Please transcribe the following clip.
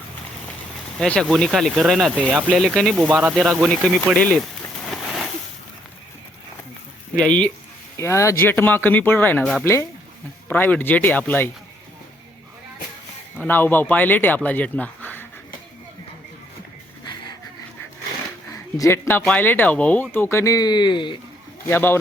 अशा गोणी खाली कर ना ते आपल्याला कनी भाऊ 12-13 गोणी कमी पडेल. या जेटमा कमी पड राही ना आपले. प्रायव्हेट जेट आहे आपलाही. नाव भाऊ पायलेट आहे आपला जेटना. जेटना पायलेट आहे हो भाऊ तो कनी या भाऊ.